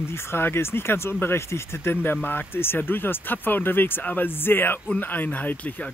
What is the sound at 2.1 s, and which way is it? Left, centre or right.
Speech, left.